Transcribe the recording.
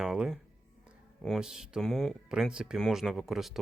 Ось тому, в принципі, можна використовувати.